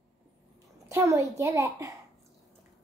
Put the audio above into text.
Can we get it?